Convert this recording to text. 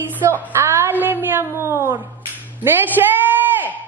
Hizo Ale, mi amor. ¡Meche!